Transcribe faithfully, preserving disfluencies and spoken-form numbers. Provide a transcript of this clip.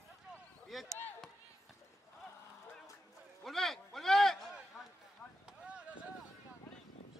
Bien. ¡Volvé! ¡Volvé!